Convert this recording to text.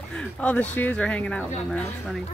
All the shoes are hanging out on there. That's funny.